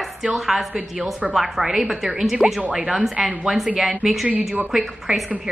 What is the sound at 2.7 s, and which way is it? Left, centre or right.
A woman's voice, centre.